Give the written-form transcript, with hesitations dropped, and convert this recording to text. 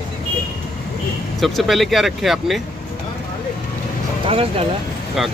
सबसे पहले क्या रखे आपने? कागज डाला।